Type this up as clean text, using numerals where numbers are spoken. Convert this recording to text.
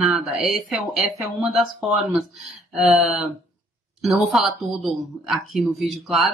Essa é uma das formas. Não vou falar tudo aqui no vídeo, claro.